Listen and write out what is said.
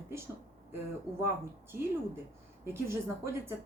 Енергетичну увагу ті люди, які вже знаходяться.